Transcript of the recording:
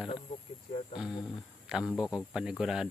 Tambok gid siya, tambok. Tambok og panigurado.